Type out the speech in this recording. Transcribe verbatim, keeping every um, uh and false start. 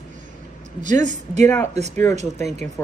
Just get out the spiritual thinking for